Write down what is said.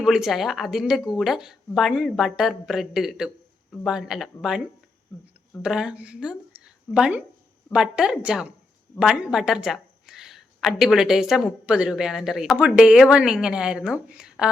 അടിപൊളി ചായ. അതിന്റെ കൂടെ bun butter bread കിട്ടും. ബൺ അല്ല, bun butter jam, bun butter jam. അടിപൊളി ടേസ്റ്റാണ്. 30 രൂപയാണ് എന്റെ റേറ്റ്. അപ്പോൾ ഡേ 1 ഇങ്ങനെയായിരുന്നു.